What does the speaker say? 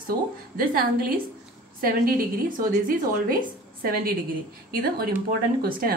So this angle is 70 degree. So this is always 70 degree. ഇതും ഒരു important question.